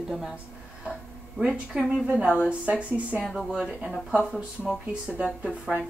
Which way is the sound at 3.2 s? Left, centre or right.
Centre.